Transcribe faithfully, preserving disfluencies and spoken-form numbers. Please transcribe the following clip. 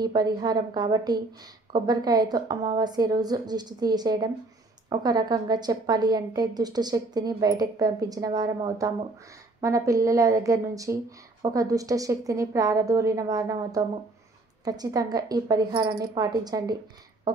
ఈ పరిహారం కాబట్టి కొబ్బరికాయతో అమావాస్య రోజు దిష్టి తీసేయడం ఒక రకంగా చెప్పాలి అంటే దుష్టశక్తిని బయటకు పంపించిన వారం అవుతాము. మన పిల్లల దగ్గర నుంచి ఒక దుష్ట శక్తిని ప్రారదోలిన వారం అవుతాము. ఖచ్చితంగా ఈ పరిహారాన్ని పాటించండి.